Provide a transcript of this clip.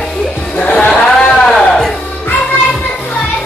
I like this one.